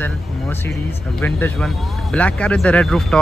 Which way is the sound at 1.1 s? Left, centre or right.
Centre.